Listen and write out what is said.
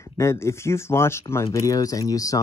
Now, if you've watched my videos and you saw